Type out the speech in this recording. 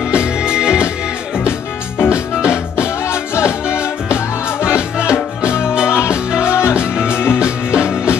Water the flowers that grow at your heel.